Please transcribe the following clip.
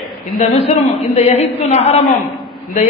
இந்த மிஸ்ரும் இந்த எகிப்து நகரமும் இந்த